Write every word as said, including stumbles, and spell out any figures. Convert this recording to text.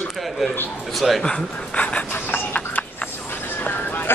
It's like.